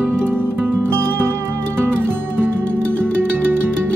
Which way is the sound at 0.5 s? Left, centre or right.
Right.